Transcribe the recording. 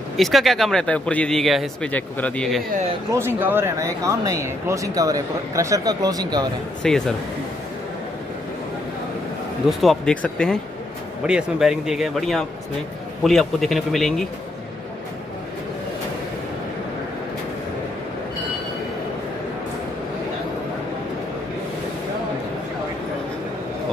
इसका क्या काम रहता है? ऊपर ये दिए गया है, इस पे जैक वगैरह दिए गए। क्लोजिंग कवर है ना, ये काम नहीं है, क्लोजिंग कवर है, क्रशर का क्लोजिंग कवर है। सही है सर। दोस्तों आप देख सकते हैं बढ़िया इसमें बैरिंग दिए गए, बढ़िया इसमें पुली आपको देखने को मिलेंगी।